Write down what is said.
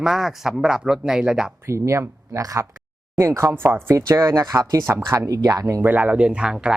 มากสำหรับรถในระดับพรีเมียมนะครับหนึ่ง Comfort Feature นะครับที่สำคัญอีกอย่างหนึ่งเวลาเราเดินทางไกล